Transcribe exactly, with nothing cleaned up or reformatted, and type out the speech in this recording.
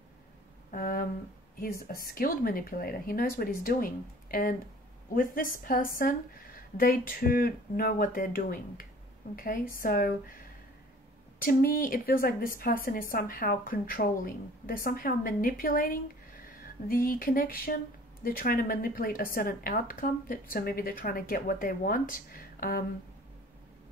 Um, he's a skilled manipulator. He knows what he's doing. And with this person, they too know what they're doing. Okay, so to me, it feels like this person is somehow controlling. They're somehow manipulating the connection. They're trying to manipulate a certain outcome. So maybe they're trying to get what they want. Um,